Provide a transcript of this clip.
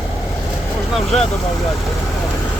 Можна вже додавати.